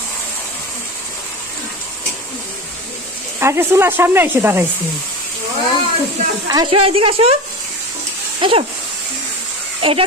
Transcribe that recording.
আগে চুলার সামনে এসে দাঁড়াইছি। আসো এদিকে আসো, আসো। এটা।